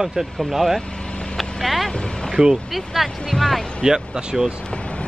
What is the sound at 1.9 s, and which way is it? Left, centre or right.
Speech, left.